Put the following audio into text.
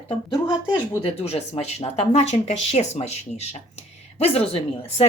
Друга теж буде дуже смачна, там начинка ще смачніша. Ви зрозуміли.